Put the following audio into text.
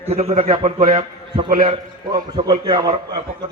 কৃতজ্ঞতা জ্ঞাপন করে সকলকে আমার পক্ষ।